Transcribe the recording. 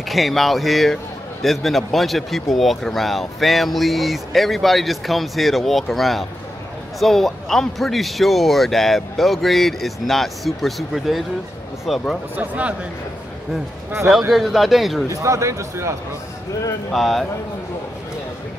Came out here, there's been a bunch of people walking around, families, everybody just comes here to walk around. So I'm pretty sure that Belgrade is not super, super dangerous. What's up, bro? What's up, it's not dangerous. Belgrade is not dangerous. It's not dangerous to us, bro. All right.